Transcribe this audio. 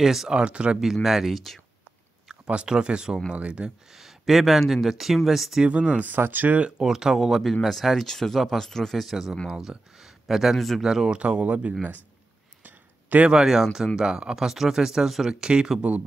S artıra bilmərik. Apostrof S olmalıydı. B bəndində Tim və Steven'ın saçı ortaq ola bilməz. Hər iki sözə apostrof S yazılmalıdır. Bədən üzvləri ortaq ola bilməz. D variantında apostrof S-dən sonra capable.